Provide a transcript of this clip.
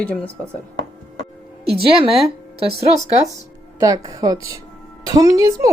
Idziemy na spacer. Idziemy? To jest rozkaz? Tak, chodź. To mnie zmuś.